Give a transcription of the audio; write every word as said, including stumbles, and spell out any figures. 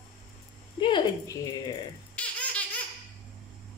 Good girl.